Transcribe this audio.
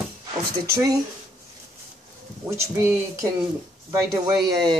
of the tree, which we can, by the way,